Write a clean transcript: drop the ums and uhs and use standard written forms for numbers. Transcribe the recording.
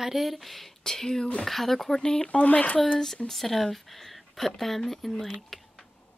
Decided to color coordinate all my clothes instead of put them in like